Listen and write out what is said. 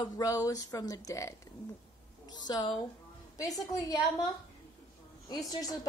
Arose from the dead. So, basically, yeah, Ma, Easter's about.